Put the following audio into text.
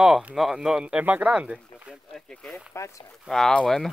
No, no, es más grande. Yo siento, es que es pacha. Ah, bueno.